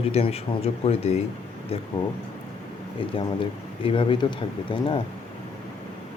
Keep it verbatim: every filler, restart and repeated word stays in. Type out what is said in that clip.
যদি আমি সংযোগ করে দেই, দেখো এই যে আমাদের এইভাবেই তো থাকবে, তাই না?